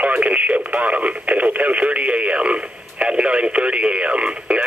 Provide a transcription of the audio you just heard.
Park and Ship Bottom until 10:30 a.m. At 9:30 a.m.,